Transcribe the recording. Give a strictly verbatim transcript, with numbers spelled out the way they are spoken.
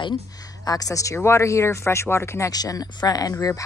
Access to your water heater, fresh water connection, front and rear